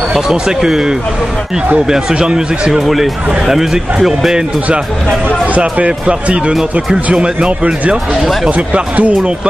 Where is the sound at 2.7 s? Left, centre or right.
Centre.